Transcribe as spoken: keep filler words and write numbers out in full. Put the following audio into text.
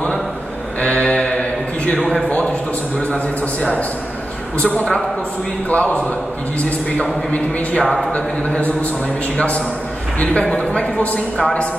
É, o que gerou revolta de torcedores nas redes sociais. O seu contrato possui cláusula que diz respeito ao rompimento imediato, dependendo da resolução da investigação. E ele pergunta como é que você encara esse